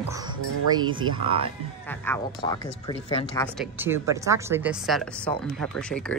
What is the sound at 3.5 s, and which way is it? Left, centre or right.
A woman's voice, centre.